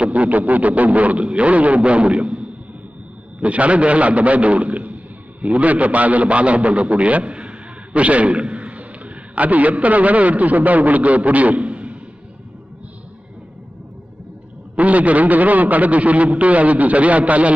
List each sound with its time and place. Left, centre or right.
0.0 s a man's voice: right
14.8 s a man's voice: right